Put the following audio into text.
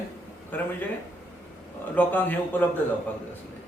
खरें म्हणजे लोकांक हें उपलब्ध जावपाक जाय आसलें.